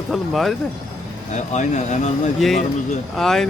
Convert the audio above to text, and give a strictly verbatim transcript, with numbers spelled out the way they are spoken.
Atalım bari de. E, aynen en azından itibarımızı. Aynen.